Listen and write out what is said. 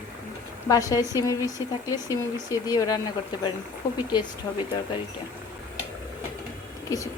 বাসায় সিমের বিচি থাকলে সিমের বিচি দিয়েও রান্না করতে পারেন, খুবই টেস্ট হবে তরকারিটা। কিছু।